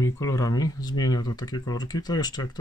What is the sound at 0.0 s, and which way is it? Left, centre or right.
Speech, centre.